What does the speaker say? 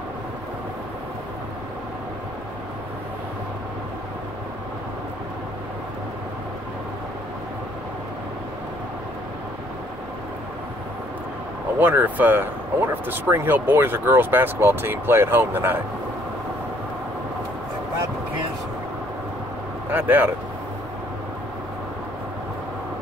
I wonder if the Spring Hill boys or girls basketball team play at home tonight. They probably canceled. I doubt it.